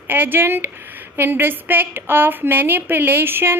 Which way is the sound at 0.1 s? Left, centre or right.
Right.